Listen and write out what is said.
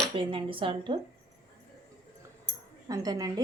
అయిపోయిందండి సాల్ట్. అంతేనండి.